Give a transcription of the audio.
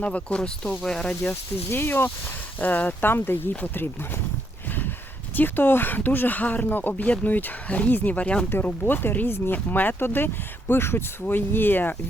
Використовує радіестезію там, де їй потрібно. Ті, хто дуже гарно об'єднують різні варіанти роботи, різні методи, пишуть свої.